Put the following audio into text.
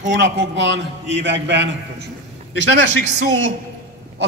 Hónapokban, években. És nem esik szó.